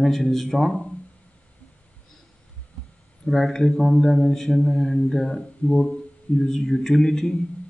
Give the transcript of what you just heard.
Dimension is drawn. Right click on dimension and go use utility.